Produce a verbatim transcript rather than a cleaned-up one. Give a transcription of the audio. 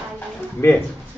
Bien.